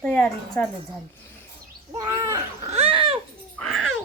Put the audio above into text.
तयारी चालू झाली.